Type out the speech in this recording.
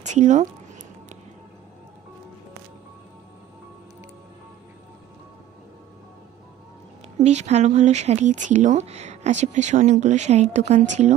ছিল। বেশ ভালো ভালো শাড়ি ছিল। আশেপাশে অনেকগুলো শাড়ির দোকান ছিল।